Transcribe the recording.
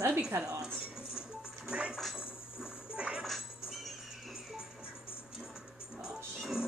That'd be kind of awesome. Oh, shoot.